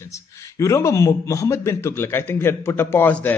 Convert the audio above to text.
You remember Muhammad bin Tughlaq? I think we had put a pause there.